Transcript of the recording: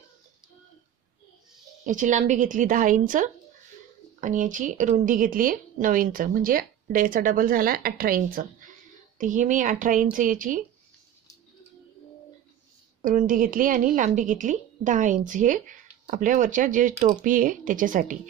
याची लांबी घेतली 10 इंच आणि याची रुंदी घेतली आहे 9 इंच, म्हणजे याचा डबल झाला 18 इंच. तर ही मी 18 इंच याची रुंदी घेतली आणि लांबी घेतली 10 इंच, हे आपल्या वरच्या जे टोपी आहे त्याच्यासाठी.